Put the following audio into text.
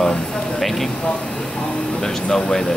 Banking, but there's no way that.